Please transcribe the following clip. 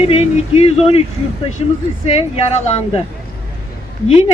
1213 yurttaşımız ise yaralandı. Yine.